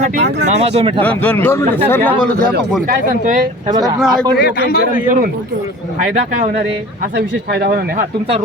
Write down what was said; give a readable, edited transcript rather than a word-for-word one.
मामा, 2 मिनिट थांबा. 2 मिनिट सरला बोलू द्या, मग बोलू. काय सांगतोय हे बघा, आपण डोके गरम करून फायदा काय होणार आहे? असा विशेष फायदा होणार नाही. हा तुमचा.